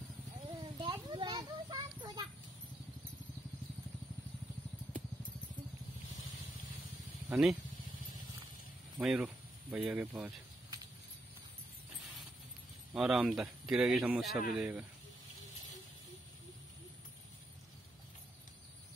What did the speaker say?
नहीं वहीं रो भैया के पास आराम था, गिरेगी समोसा भी देगा।